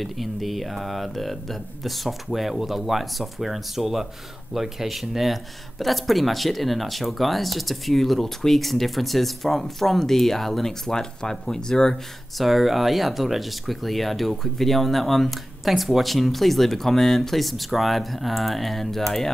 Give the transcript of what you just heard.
In the software or the Lite software installer location there. But that's pretty much it in a nutshell, guys. Just a few little tweaks and differences from the Linux Lite 5.0. So yeah, I thought I'd just quickly do a quick video on that one. Thanks for watching. Please leave a comment, please subscribe, and yeah.